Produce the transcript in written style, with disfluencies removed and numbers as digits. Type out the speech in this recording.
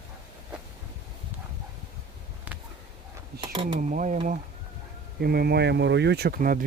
І що ми маємо? І ми маємо ройочок на дві.